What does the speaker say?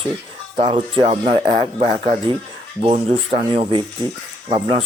তা হচ্ছে আপনার এক বা একাধিক বন্ধুস্থানীয় ব্যক্তি আপনার।